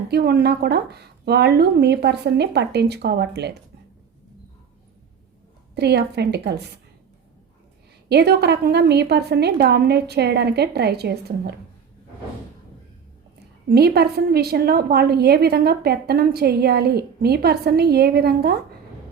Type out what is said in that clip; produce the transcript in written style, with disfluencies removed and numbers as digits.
తగ్గి ఉన్నా కూడా వాళ్ళు మీ పర్సన్ని పట్టించుకోవట్లేదు. Three of pentacles. ఏదో ఒక రకంగా మీ పర్సన్ని డామినేట్ చేయడానికే ట్రై చేస్తున్నారు. మీ పర్సన్ విషయంలో వాళ్ళు ఏ విధంగా పెత్తనం చెయ్యాలి, మీ పర్సన్ని ఏ విధంగా